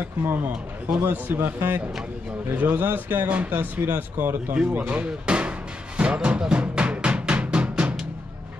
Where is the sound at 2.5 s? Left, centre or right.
Right.